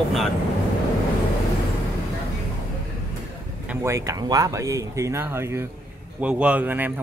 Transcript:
Nền. Em quay cận quá bởi vì khi nó hơi quơ quơ anh em thông.